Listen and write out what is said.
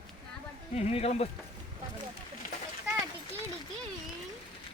நீ கிளம்பு. டிக்கி டிக்கி.